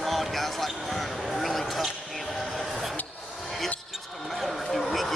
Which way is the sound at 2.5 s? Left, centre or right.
Centre.